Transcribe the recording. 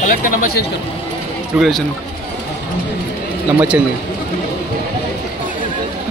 अलग का number change करो। रुक, नंबर चेंज।